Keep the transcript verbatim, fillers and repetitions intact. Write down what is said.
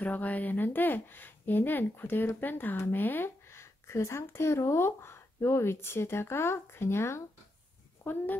들어가야 되는데 얘는 그대로 뺀 다음에 그 상태로 요 위치에다가 그냥 꽂는.